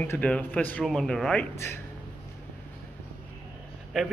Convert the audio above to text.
To the first room on the right.